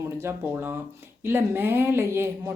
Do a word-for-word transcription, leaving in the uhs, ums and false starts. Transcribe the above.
முடிஞ்சால் போகலாம். இல்லை மேலேயே.